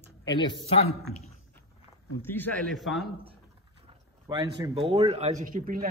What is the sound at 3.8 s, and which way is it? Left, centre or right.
Speech, centre.